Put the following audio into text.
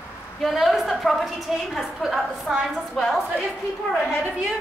You'll notice the property team has put up the signs as well, so if people are ahead of you,